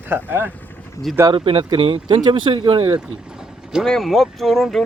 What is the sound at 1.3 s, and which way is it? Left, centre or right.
Speech, right.